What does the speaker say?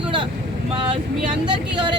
కూడా మీ అందరికీ ఎవరైతే.